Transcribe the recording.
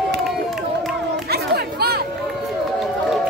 I scored 5.